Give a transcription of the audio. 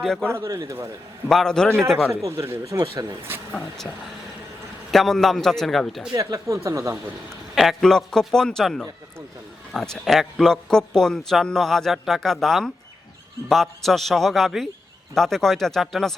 করে? 12 ধরে নিতে পারে। 12 ধরে নিতে পারবে। কম ধরে নেবে, সমস্যা নেই। আচ্ছা, কেমন দাম চাচ্ছেন গাভীটা? এটা 1,55,000 দাম পড়বে। 1,55,000। 1,55,000। আচ্ছা, 1,55,000 টাকা দাম, বাচ্চা সহ গাভী। দাঁতে কয়টা? চারটা না?